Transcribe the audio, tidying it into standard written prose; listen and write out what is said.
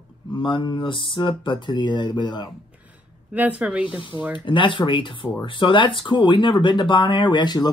Municipality. That's from 8 to 4. And that's from 8 to 4. So that's cool. We've never been to Bonaire. We actually looked